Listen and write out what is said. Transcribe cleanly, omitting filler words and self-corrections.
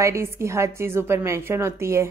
इसकी हर चीज़ ऊपर मेंशन होती है।